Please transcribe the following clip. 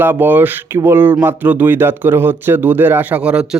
বয়স কেবলমাত্র 2 দাঁত করে হচ্ছে। দুধের আশা করা হচ্ছে।